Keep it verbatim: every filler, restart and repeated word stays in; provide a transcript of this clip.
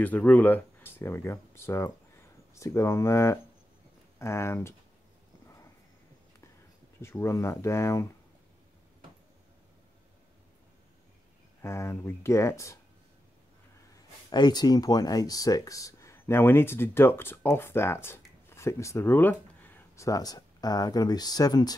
Use the ruler. There we go. So stick that on there and just run that down, and we get eighteen point eight six. Now we need to deduct off that thickness of the ruler, so that's uh, gonna be seventeen.